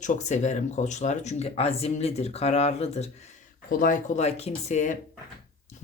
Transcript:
Çok severim koçları çünkü azimlidir, kararlıdır. Kolay kolay kimseye